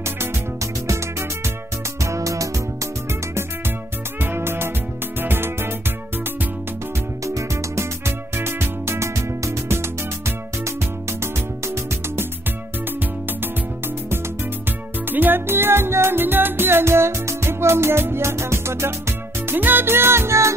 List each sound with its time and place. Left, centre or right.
0.0 s music: right
3.1 s music: right
7.2 s music: right
15.0 s music: right